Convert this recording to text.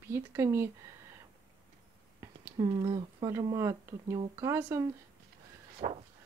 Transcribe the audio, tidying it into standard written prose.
Напитками. Формат тут не указан.